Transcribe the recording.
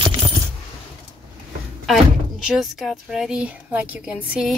I just got ready, like you can see.